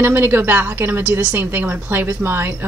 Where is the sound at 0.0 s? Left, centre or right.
Right.